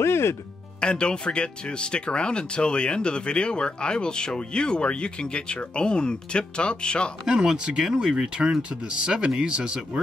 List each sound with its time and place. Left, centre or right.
0.0 s music: left
0.7 s speech: left
7.2 s speech: right